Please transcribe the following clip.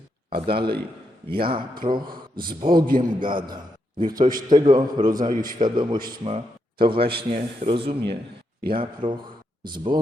A dalej, ja proch z Bogiem gadam. Gdy ktoś tego rodzaju świadomość ma, to właśnie rozumie, ja proch z Bogiem.